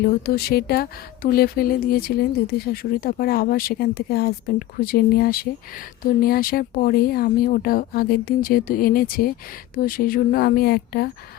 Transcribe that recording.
তো সেটা তুলে ফেলে দিয়েছিলেন দিদি শাশুড়ি। তারপরে আবার সেখান থেকে হাজব্যান্ড খুঁজে নিয়ে আসে। তো নিয়ে আসার পরে আমি ওটা আগের দিন যেহেতু এনেছে, তো সেই জন্য আমি একটা